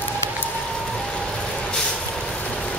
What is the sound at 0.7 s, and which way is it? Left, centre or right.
Vehicle, centre.